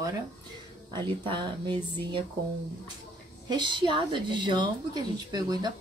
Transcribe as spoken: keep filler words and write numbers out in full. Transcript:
Ali tá a mesinha com recheada de jambo que a gente pegou ainda.